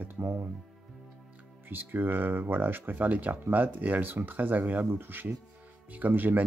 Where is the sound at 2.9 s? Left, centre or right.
Right.